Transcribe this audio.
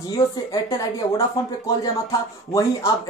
जियो से Airtel idea Vodafone पे call जाना था, वहीं आप।